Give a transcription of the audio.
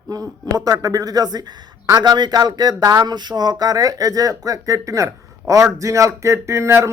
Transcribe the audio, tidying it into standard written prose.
মতো একটা ভিডিও দিতে আসি। আগামীকালকে দাম সহকারে এই যে কেটিনের অরিজিনাল কেটিনের।